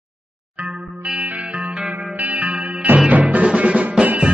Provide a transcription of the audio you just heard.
(no speech)